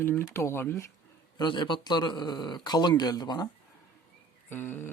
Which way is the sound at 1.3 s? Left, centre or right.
Left.